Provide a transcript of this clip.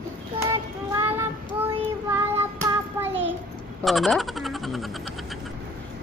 वाला पोळी वाला पापले. हो ना.